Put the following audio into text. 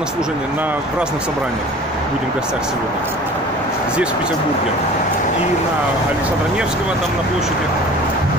Служение в разных собраниях будем в гостях сегодня. Здесь, в Петербурге. И на Александра Невского, там на площади.